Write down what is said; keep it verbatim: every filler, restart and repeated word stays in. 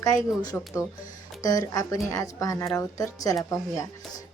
काय घेऊ शकतो, तर आपण हे आज पाहणार आहोत. तर चला पाहूया.